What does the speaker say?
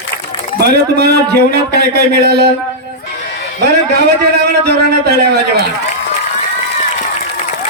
बरं, तुम्हाला जेवणात काय काय मिळालं? बरं, गावाच्या नावानं जोरानं टाळ्या वाजवा.